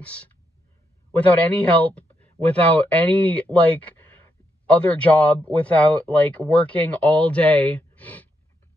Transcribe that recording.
Without any help, without any, like, other job, without, like, working all day.